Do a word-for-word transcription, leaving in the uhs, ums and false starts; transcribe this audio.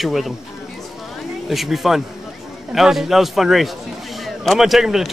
With them. This should be fun. That was that was a fun race. I'm gonna take them to the.